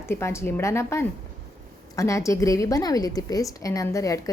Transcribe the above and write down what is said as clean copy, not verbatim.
4થી 5 લીમડાના પાન અને આ જે ગ્રેવી બનાવેલી હતી પેસ્ટ, એને અંદર એડ.